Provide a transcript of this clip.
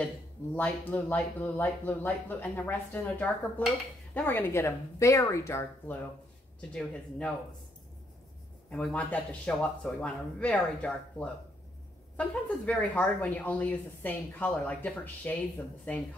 Light blue, light blue, light blue, light blue, and the rest in a darker blue. Then we're going to get a very dark blue to do his nose. And we want that to show up, so we want a very dark blue. Sometimes it's very hard when you only use the same color, like different shades of the same color.